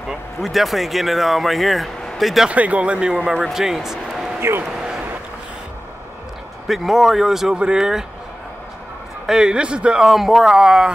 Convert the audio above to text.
We definitely ain't getting it right here. They definitely ain't gonna let me with my ripped jeans. Yo. Big Mario's over there. Hey, this is the more.